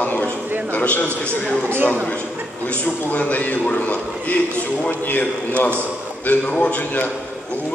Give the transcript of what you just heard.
Тарашевський Сергій Олександрович, Лисюк Олена Ігорівна. І сьогодні у нас день народження голови.